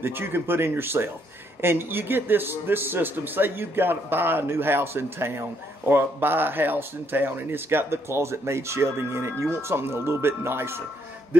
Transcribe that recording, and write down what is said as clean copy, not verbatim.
That you can put in yourself. And you get this system. Say you've got to buy a new house in town or buy a house in town and it's got the ClosetMaid shelving in it and you want something a little bit nicer.